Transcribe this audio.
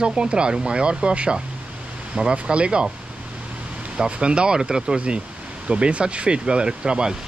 Ao contrário, o maior que eu achar. Mas vai ficar legal. Tá ficando da hora o tratorzinho. Tô bem satisfeito, galera, com o trabalho.